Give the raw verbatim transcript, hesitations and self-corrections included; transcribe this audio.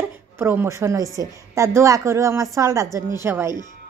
Promotion হয়েছে। তা দোয়া করো আমার সলটার জন্য সবাই।